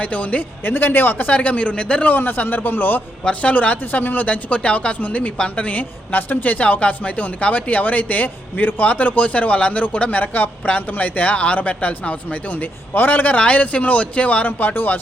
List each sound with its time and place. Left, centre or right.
0.0 s speech: left
0.6 s speech: left
1.3 s speech: left
2.0 s speech: left
3.2 s speech: left
13.4 s speech: left